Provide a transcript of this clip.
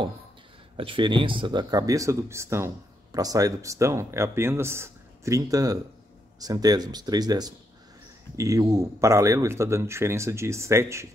A diferença da cabeça do pistão para a saída do pistão é apenas 30 centésimos, 3 décimos. E o paralelo ele está dando diferença de 7.